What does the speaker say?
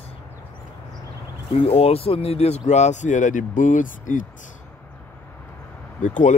We also need this grass here that the birds eat. They call